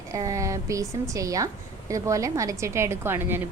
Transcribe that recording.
പീസും ചെയ്യാം. ഇതുപോലെ മറിച്ചിട്ട് എടുക്കുവാണ് ഞാനിപ്പോൾ.